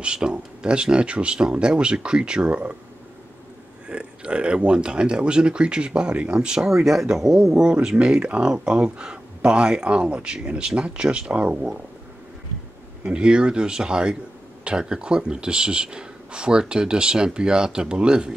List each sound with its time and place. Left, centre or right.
0.0 s speech: centre
3.9 s speech: right
6.8 s speech: centre; by 11.5 s right
13.0 s speech: centre